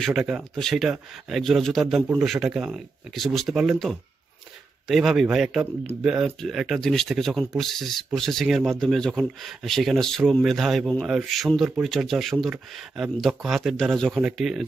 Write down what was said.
টাকা, তো সেইটা এক জোড়া জুতার দাম 1500 টাকা, কিছু বুঝতে পারলেন তো? তো এইভাবেই ভাই একটা একটা জিনিস থেকে যখন প্রসেসিংয়ের মাধ্যমে যখন সেখানে শ্রম, মেধা এবং সুন্দর পরিচর্যা, সুন্দর দক্ষ হাতের দ্বারা যখন একটি